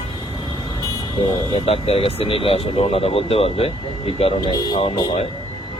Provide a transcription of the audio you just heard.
তো ডাক্তারের কাছে নিলে আসলে ওনারা বলতে পারবে কি কারণে খাওয়ানো হয়।